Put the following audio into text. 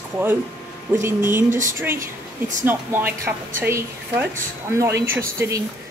Quo within the industry. It's not my cup of tea, folks. I'm not interested in